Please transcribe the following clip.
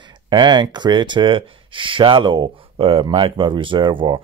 and create a shallow magma reservoir.